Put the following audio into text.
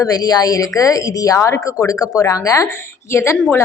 வெளியாகிருக்கு. இது யாருக்கு கொடுக்க போகிறாங்க, எதன் மூலம்?